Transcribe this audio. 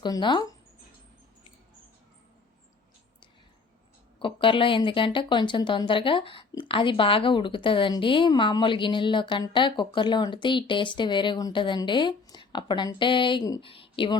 కుందాం. కుక్కర్లో ఎందుకంటే కొంచెం తొందరగా అది బాగా ఉడుకుతుందండి. మామూలు గిన్నెల్లో కంటే కుక్కర్లో వండితే ఈ టేస్ట్ వేరేగా ఉంటుందండి. అప్పుడంటే ఇవి.